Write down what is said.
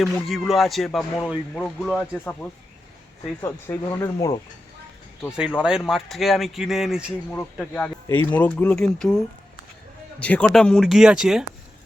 মুরগিগুলো আছে বা ওই মোরগগুলো আছে সাপোজ, সেই ধরনের মোরগ। তো সেই লড়াইয়ের মাঠ থেকে আমি কিনে এনেছি এই মোরগটাকে। আগে এই মোরগগুলো কিন্তু যে কটা মুরগি আছে।